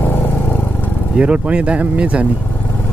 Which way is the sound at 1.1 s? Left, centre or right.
Right.